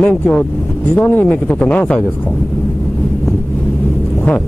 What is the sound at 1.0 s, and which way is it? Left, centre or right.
Speech, left.